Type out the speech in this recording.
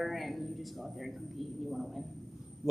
And you just go out there and compete and you want to win.